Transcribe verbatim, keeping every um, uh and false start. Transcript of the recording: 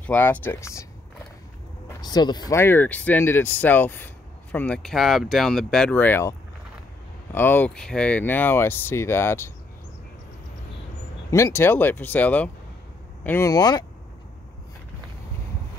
Plastics. So the fire extended itself from the cab down the bed rail. Okay, now I see that. Mint tail light for sale though. Anyone want it?